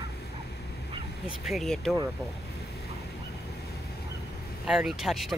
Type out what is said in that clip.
He's pretty adorable. I already touched him.